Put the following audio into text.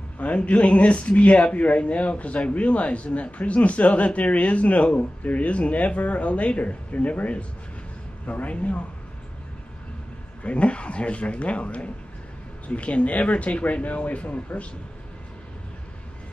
I'm doing this to be happy right now because I realized in that prison cell that there is never a later. There never is. But right now, there's right now, right? So you can never take right now away from a person.